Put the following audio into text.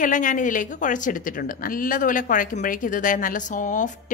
എല്ലാം ഞാൻ ഇതിലേക്ക് കുഴച്ചെടുത്തിട്ടുണ്ട്. നല്ലതുപോലെ കുഴയ്ക്കുമ്പോഴേക്ക് ഇത് നല്ല സോഫ്റ്റ്.